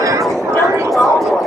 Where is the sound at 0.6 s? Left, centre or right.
Right.